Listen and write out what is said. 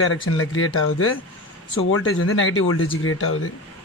டைரெக்ஷனில் க்ரியேட் ஆகுது. So voltage வந்து negative voltage create ஆகுது.